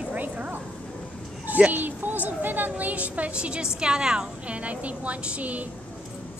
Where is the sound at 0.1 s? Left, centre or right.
Right.